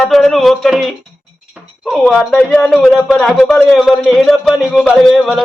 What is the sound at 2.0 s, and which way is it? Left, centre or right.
A man's voice, centre.